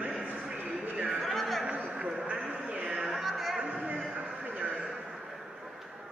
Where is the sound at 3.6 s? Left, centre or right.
Right.